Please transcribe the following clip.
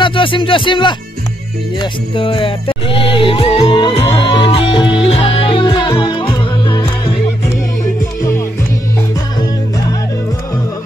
जोसिम जोसिम ल यस्तो।